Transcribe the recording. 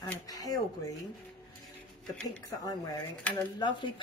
And a pale green, the pink that I'm wearing, and a lovely